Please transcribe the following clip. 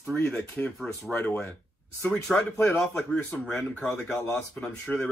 Three that came for us right away. So we tried to play it off like we were some random car that got lost, but I'm sure they